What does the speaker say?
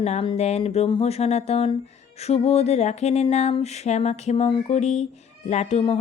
নাম দেন ব্রহ্ম সনাতন। সুবোধ রাখেন নাম শ্যামা ক্ষেমঙ্করী। লাটু।